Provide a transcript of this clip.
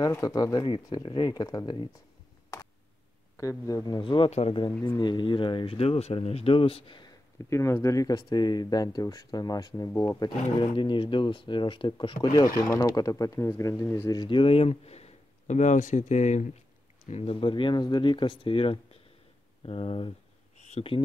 Verta tą daryt ir reikia tą daryt. Kaip diagnozuot, ar grandinė yra išdilus ar neišdilus? Tai pirmas dalykas, tai bent jau šitoj mašinai buvo apatinė grandinė išdilus ir aš taip kažkodėl tai manau, kad apatinės grandinės ir išdyla jiem labiausiai. Tai dabar vienas dalykas tai yra sukinėti.